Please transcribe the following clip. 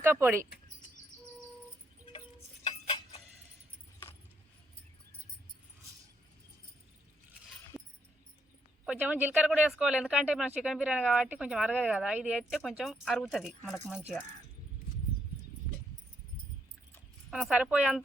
పొడి, కొంచెం జీలకర్ర కూడా వేసుకోవాలి, ఎందుకంటే మన చికెన్ బిర్యానీ కాబట్టి కొంచెం అరగదు కదా. ఇది అయితే కొంచెం అరుగుతుంది మనకు మంచిగా. మనం సరిపోయేంత.